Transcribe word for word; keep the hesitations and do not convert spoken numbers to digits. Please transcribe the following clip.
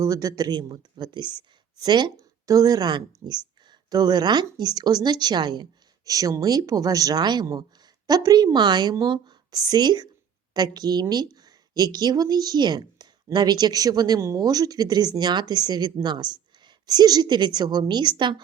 Дотримуватись. Це толерантність. Толерантність означає, що ми поважаємо та приймаємо всіх такими, які вони є, навіть якщо вони можуть відрізнятися від нас. Всі жителі цього міста.